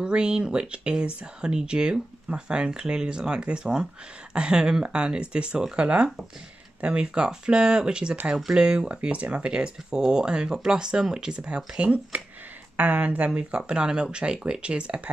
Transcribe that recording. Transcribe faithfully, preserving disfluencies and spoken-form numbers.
Green, which is Honeydew. My phone clearly doesn't like this one, um, and it's this sort of colour. Then we've got Fleur, which is a pale blue. I've used it in my videos before. And then we've got Blossom, which is a pale pink. And then we've got Banana Milkshake, which is a pale